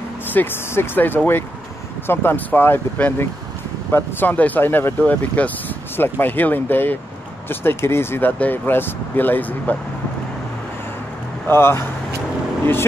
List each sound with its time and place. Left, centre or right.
0.3 s speech: left
5.9 s speech: left
11.4 s speech: left